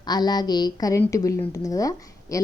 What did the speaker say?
అలాగే current bill ఉంటుంది కదా.